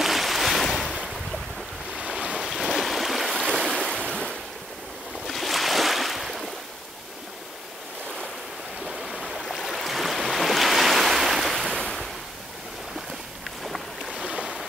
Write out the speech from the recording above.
(no speech)